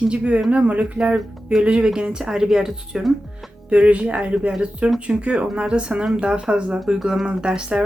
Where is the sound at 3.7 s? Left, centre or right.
Right.